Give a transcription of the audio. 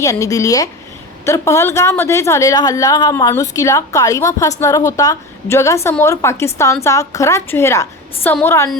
यांनी दिली आहे. तर पहलगाममध्ये झालेला हल्ला हा माणुसकीला काळीमा फासणारा होता. जगासमोर पाकिस्तानचा खरा चेहरा समोर आणणे.